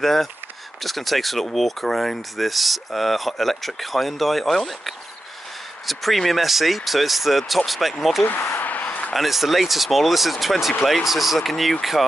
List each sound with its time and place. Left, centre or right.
0.0 s speech: centre
8.5 s a sound: left
9.1 s speech: centre